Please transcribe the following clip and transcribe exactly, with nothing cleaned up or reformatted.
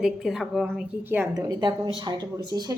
দেখতে থাকো আমি কী কী আনতে পারি। দেখো আমি শাড়িটা পরেছি।